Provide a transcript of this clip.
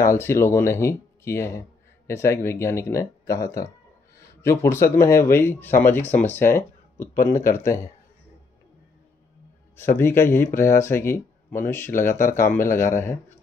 आलसी लोगों ने ही किए हैं, ऐसा एक वैज्ञानिक ने कहा था। जो फुर्सत में है वही सामाजिक समस्याएं उत्पन्न करते हैं। सभी का यही प्रयास है कि मनुष्य लगातार काम में लगा रहे।